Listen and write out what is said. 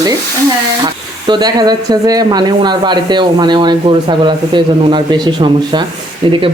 হ্যাঁ। তো দেখা যাচ্ছে যে মানে ওনার বাড়িতেও মানে অনেক গরু ছাগল আছে, তো এই জন্য ওনার বেশি সমস্যা। এদিকে।